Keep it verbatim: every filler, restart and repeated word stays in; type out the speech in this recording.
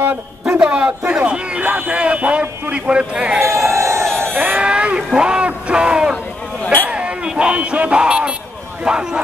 জিন্দাবাদ, জিন্দাবাদ। রাতে ভোট চুরি করেছে। এই ভোট চোর, এই বংশধর।